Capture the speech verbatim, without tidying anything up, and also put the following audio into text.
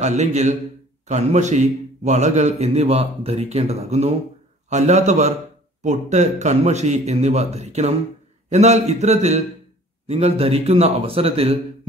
അല്ലെങ്കിൽ കൺമഷി, വളകൾ എന്നിവ ധരിക്കേണ്ടതാകുന്നു. അല്ലാത്തവർ പൊട്ട്, കൺമഷി എന്നിവ ധരിക്കണം. എന്നാൽ ഇത്തരത്തിൽ നിങ്ങൾ ധരിക്കുന്ന അവസരത്തിൽ